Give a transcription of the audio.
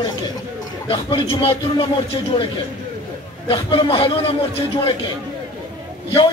کړئ، د خپل جوماتونو نه مورچې جوړې کړئ، د خپل محلو نه مورچې جوړې کړئ. یو.